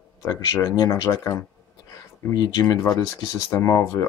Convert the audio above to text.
Także nie narzekam. Widzimy dwa dyski systemowe.